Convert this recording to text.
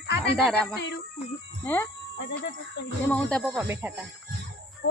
અંધારામાં. હે, એમાં હું તાર પપ્પા બેઠા હતા.